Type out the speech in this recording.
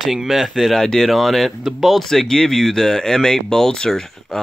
Method I did on it. The bolts they give you, the M8 bolts, are